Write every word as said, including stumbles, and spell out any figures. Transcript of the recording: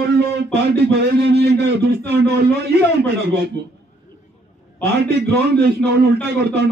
వాళ్ళు పార్టీ పదహైదు ఇంకా దుడుస్తా ఉండే వాళ్ళు ఈడ ఉండిపోయినారు బాబు. పార్టీ ద్రోహం చేసిన వాళ్ళు ఉల్టా కొడతా.